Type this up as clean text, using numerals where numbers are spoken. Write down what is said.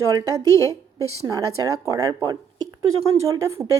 জলটা দিয়ে বেশ নাড়াচাড়া করার পর একটু যখন ঝোলটা ফুটে